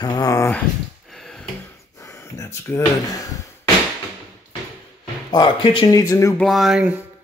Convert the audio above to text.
That's good. Kitchen needs a new blind.